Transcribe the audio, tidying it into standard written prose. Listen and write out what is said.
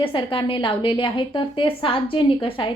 सरकारने लावलेले आहे. तर ते 7 जे निकष आहेत.